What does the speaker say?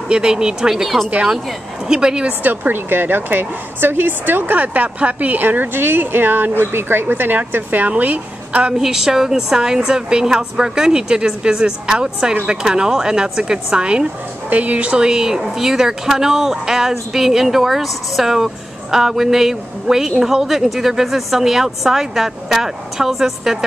Yeah, they need time to calm down. But he was still pretty good. Okay, so he's still got that puppy energy and would be great with an active family. He showed signs of being housebroken. He did his business outside of the kennel, and that's a good sign. They usually view their kennel as being indoors, so when they wait and hold it and do their business on the outside, that tells us that